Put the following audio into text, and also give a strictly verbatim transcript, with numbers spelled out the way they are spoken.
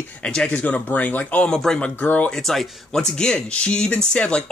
And Jackie's gonna bring, like, oh, I'm gonna bring my girl. It's like, once again, she even said, like,